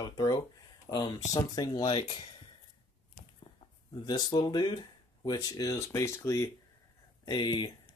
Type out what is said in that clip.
Would throw. Something like this little dude, which is basically a